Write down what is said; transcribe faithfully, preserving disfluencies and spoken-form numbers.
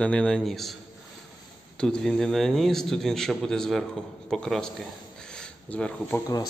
Не наніс. Тут він не наніс, тут він ще буде зверху покраски. Зверху покраски.